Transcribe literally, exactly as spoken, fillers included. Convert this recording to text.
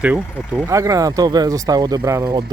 Tył, o tu, a granatowe zostało odebrane od